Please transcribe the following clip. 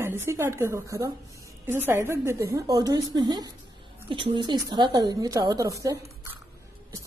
पहले से ही काट के रखा था, इसे साइड रख देते हैं। और जो इसमें है कि छुरी से इस तरह करेंगे चारों तरफ से। इस।